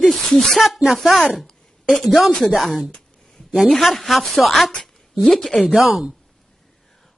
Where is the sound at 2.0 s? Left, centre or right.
Centre.